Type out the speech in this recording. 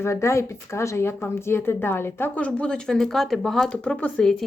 Веде і підскаже, як вам діяти далі. Також будуть виникати багато пропозицій.